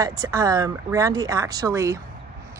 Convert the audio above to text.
Randy actually